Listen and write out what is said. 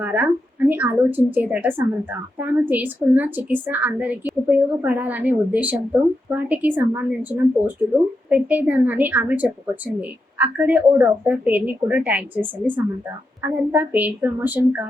అని ఆలోచించేదట సమంత. తాను తీసుకున్న చికిత్స అందరికీ ఉపయోగపడాలనే ఉద్దేశంతో వాటికి సంబంధించిన పోస్టులు పెట్టేదాన్నని ఆమె చెప్పుకొచ్చింది. అక్కడే ఓ డాక్టర్ పేరుని కూడా ట్యాగ్ చేసింది సమంత. అదంతా పెయిడ్ ప్రమోషన్ కాదు.